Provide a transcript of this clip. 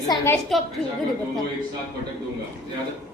सांगाय स्टॉप ठेवू घडीभर. दोनों एक साथ पटक दूंगा. ज्यादा.